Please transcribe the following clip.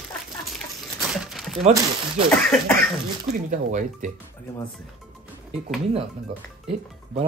え、マジで？一応ゆっくり見た方がええって。あげます。え、これみんななんか、え、バラ。